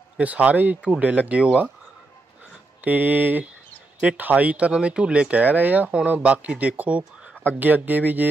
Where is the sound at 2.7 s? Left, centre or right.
Right.